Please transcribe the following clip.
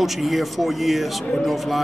Coaching here 4 years with Northline.